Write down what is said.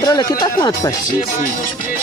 Trolha aqui tá quanto, pai? 25.